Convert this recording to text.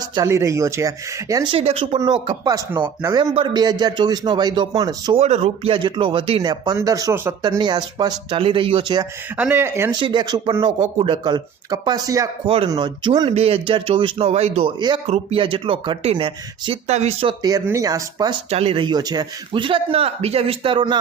ચાલી રહ્યો છે. એનસીડેક્સ ઉપરનો કપાસનો નવેમ્બર 2024નો વાયદો પણ 16 રૂપિયા જેટલો વધીને 1517ની આસપાસ ચાલી રહ્યો છે અને એનસીડેક્સ ઉપરનો કોકુડકલ કપાસિયા ખોળનો જૂન 2024નો વાયદો 1 રૂપિયા જેટલો ઘટીને 2713ની આસપાસ ચાલી રહ્યો છે. ગુજરાતના બીજા વિસ્તારોના.